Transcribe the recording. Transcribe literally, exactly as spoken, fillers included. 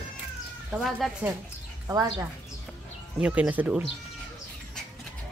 Tawagat, sir. Tawaga. Iyo kay nasa duol.